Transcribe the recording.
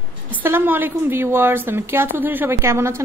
আসসালামু আলাইকুম ভিউয়ার্স, আমি কেয়া চৌধুরী। সবাই কেমন আছেন?